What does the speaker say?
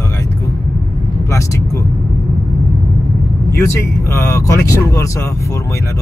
लगायतको प्लास्टिकको यो चाहिँ कलेक्सन गर्छ फोहोर मैला।